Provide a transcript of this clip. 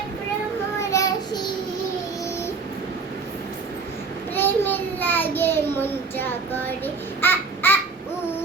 প্রেম রাশি, প্রেমের লাগে মনটা করে আ আ উ।